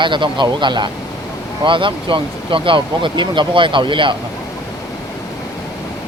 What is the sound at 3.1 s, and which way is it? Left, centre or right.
Speech, right.